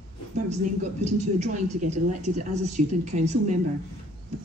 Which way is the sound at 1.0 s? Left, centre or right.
Right.